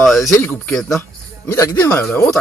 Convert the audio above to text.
Selgubki, et noh, midagi teha ei ole, oodake.